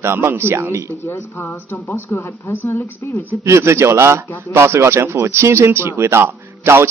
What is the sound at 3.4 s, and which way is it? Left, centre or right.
Speech, right.